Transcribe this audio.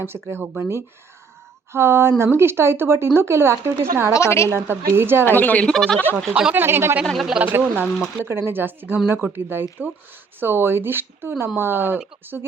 ಸಿಕ್ಕರೆ ಹೋಗಿ ಬನ್ನಿ. ನಮಗಿಷ್ಟ ಆಯಿತು, ಬಟ್ ಇನ್ನೂ ಕೆಲವು ಆ್ಯಕ್ಟಿವಿಟೀಸ್ನ ಆಡೋಕ್ಕಾಗಲಿಲ್ಲ ಅಂತ ಬೇಜಾರಾಯಿತು, because of shortage of time. ನಾನು ಮಕ್ಳ ಕಡೆನೇ ಜಾಸ್ತಿ ಗಮನ ಕೊಟ್ಟಿದ್ದಾಯಿತು. ಸೊ ಇದಿಷ್ಟು ನಮ್ಮ ಸುಗಿ.